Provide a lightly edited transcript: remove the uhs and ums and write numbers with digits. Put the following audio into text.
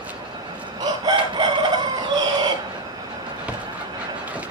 (no speech)